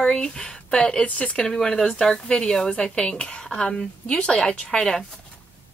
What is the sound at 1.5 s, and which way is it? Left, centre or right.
A woman's voice, centre.